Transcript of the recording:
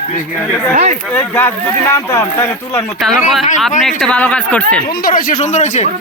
এই গাছ যদি না আনতাম তাহলে তোলার মতো। তাহলে আপনি একটা ভালো কাজ করছেন। সুন্দর হয়েছে, সুন্দর হয়েছে।